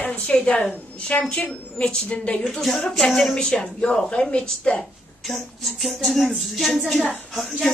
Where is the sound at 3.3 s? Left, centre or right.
Centre.